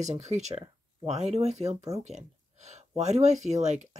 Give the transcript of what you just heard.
Creature. Why do I feel broken? Why do I feel like I